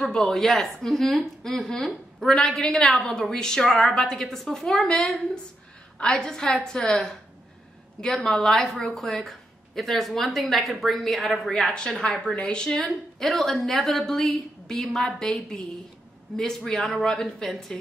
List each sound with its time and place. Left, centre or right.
0.0 s a woman's voice: centre
8.3 s a woman's voice: centre
11.7 s a woman's voice: centre